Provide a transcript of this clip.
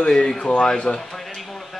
The equaliser.